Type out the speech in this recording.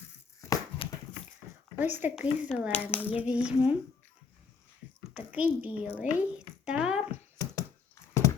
Ось такий зелений я візьму, такий білий та.